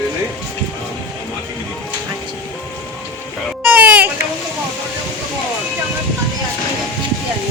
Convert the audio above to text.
আচ্ছা।